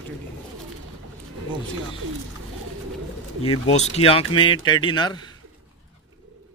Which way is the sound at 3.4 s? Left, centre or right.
Centre.